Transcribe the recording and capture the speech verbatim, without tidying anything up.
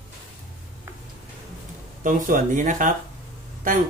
ตรงส่วนนี้นะครับ ตั้ง